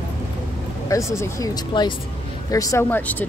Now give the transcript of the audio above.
This is a huge place. There's so much to